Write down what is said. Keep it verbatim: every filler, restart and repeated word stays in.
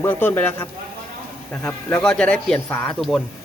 เบื้องต้นไปแล้วครับ นะครับ แล้วก็จะได้เปลี่ยนฝาตัวบน